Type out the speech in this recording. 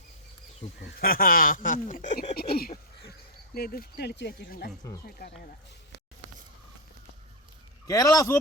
ഇത് തെളിച്ച് വെച്ചിട്ടുണ്ട്. കേരള.